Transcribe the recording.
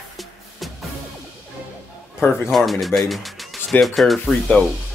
Perfect harmony, baby. Steph Curry free throws.